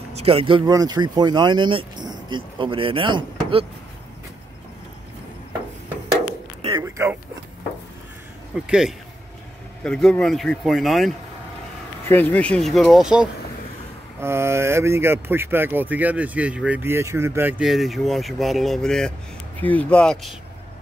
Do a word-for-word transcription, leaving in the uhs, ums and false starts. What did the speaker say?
It's got a good running three point nine in it. Get over there now. Oop. There we go. Okay. Got a good running three point nine. Transmission is good also. Uh, everything got pushed back all together. There's your A B S unit back there. There's your washer bottle over there. Fuse box.